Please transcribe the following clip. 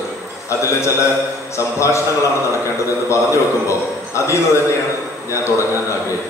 അതിലെ ചില സംഭാഷണങ്ങളാണ് നടക്കേണ്ടത് എന്ന് പറഞ്ഞു വെക്കുമ്പോൾ അതിൽ നിന്ന് തന്നെയാണ് ഞാൻ തുടങ്ങാൻ ആഗ്രഹിക്കുന്നത്.